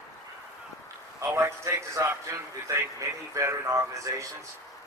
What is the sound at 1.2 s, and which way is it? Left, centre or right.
A man's voice, right.